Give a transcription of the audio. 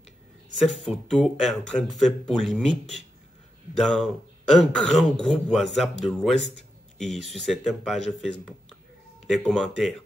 Cette photo est en train de faire polémique dans un grand groupe WhatsApp de l'Ouest et sur certaines pages Facebook. Les commentaires.